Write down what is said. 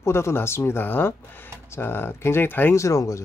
보다도 낫습니다. 자, 굉장히 다행스러운 거죠.